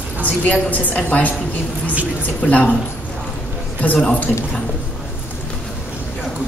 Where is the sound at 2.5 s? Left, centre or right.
Left.